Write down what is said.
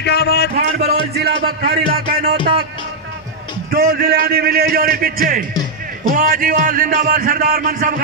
क्या बात। खान बलोच जिला बखर इलाका नौतक, दो जिलियां दी मिली जोड़ी पिछे। वाह जी वाह, जिंदाबाद सरदार मनसब।